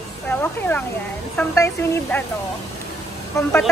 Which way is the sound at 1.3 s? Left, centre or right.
Centre.